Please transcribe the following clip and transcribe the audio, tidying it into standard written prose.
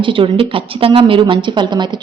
చూడండి, ఖచ్చితంగా మీరు మంచి ఫలితం అయితే.